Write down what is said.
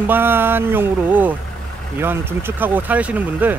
운반용으로 이런 중축하고 타시는 분들.